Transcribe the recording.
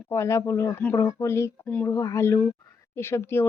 কলা, ব্রোকলি, কুমড়ো, আলু এসব দিয়ে।